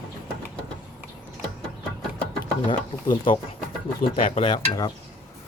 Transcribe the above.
นี่นะลูกปืนตกลูกปืนแตกไปแล้วนะครับ